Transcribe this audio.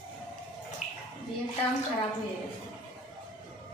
দিয়ে একটা আম খারাপ হয়ে গেছে।